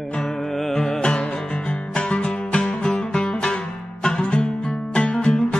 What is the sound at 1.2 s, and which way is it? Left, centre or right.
Music, left.